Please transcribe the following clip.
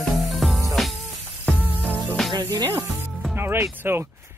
So that's what we're gonna do now. All right, so